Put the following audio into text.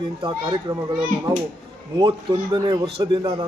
ಇಂಥ ಕಾರ್ಯಕ್ರಮಗಳನ್ನು ನಾವು 31ನೇ ವರ್ಷದಿಂದ.